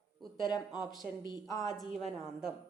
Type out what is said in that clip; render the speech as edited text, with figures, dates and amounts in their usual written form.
ഉത്തരം option B ആജീവനാന്തം.